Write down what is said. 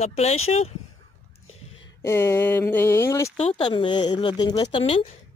God bless you. En English too, también, los de inglés también.